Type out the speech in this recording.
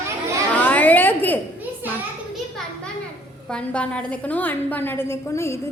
அழகு. பண்பா நடந்துக்கணும், அன்பா நடந்துக்கணும். இது.